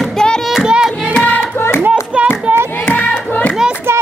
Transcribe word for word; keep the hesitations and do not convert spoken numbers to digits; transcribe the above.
ደሪደግ መስቀል ደግ መስቀል።